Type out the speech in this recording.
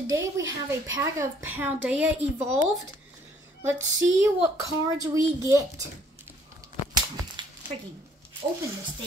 Today we have a pack of Paldea Evolved. Let's see what cards we get. Freaking open this thing.